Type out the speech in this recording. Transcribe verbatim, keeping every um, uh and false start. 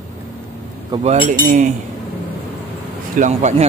Kebalik nih. Silang empatnya.